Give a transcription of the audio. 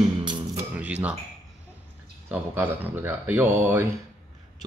Žizna. Samo pokazat, no, glede. Joj.